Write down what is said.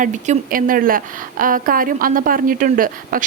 അടിക്കും എന്നുള്ള കാര്യം അന്ന് പറഞ്ഞിട്ടുണ്ട്. പക്ഷെ.